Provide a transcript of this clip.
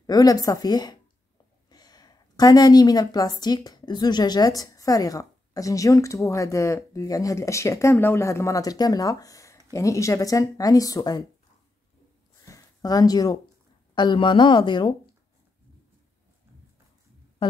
علب صفيح، قناني من البلاستيك، زجاجات فارغة. غادي نجيو نكتبوا هاد الأشياء كاملة ولا هاد المناظر كاملة، يعني اجابه عن السؤال. غنديروا المناظر.